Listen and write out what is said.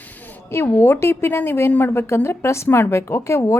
ಈ OTPನ ನೀವೇನು ಮಾಡಬೇಕಂದ್ರೆ ಪ್ರೆಸ್ ಮಾಡಬೇಕು. ಓಕೆ.